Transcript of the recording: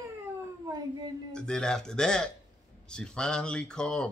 Oh my goodness. And then after that, she finally called.